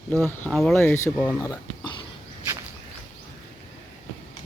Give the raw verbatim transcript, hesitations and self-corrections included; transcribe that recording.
ഇത് അവളെ അഴിച്ച് പോകുന്നത്.